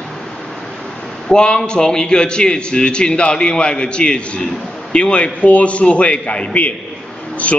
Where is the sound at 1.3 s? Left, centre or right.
Centre.